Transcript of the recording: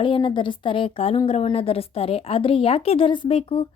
ಧರಿಸ್ತಾರೆ, ಕಾಲುಂಗುರವನ್ನು ಧರಿಸ್ತಾರೆ. ಆದರೆ ಯಾಕೆ ಧರಿಸಬೇಕು?